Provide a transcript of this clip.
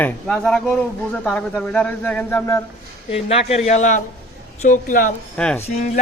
বা যারা গরু বোঝে তারা কইতে পারবে। এটা দেখেন যে আপনার এই নাকের ইয়া লাল, চোখ লাল, শিং।